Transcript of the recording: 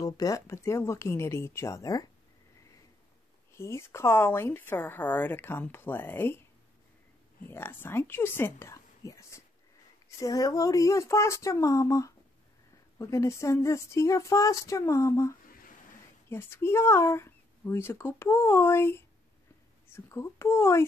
Little bit, but they're looking at each other. He's calling for her to come play. Yes, aren't you, Cinda? Yes. Say hello to your foster mama. We're going to send this to your foster mama. Yes, we are. Oh, he's a good boy. He's a good boy.